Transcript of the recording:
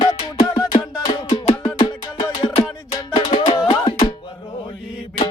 తూటాల దండలు, వాళ్ళ నడకల్లో ఎర్రాని జెండలు. ఎవరో ఈ.